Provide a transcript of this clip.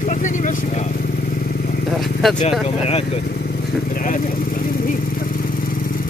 ثاني مع الشوكة. جاتكم من عادكم من عادكم.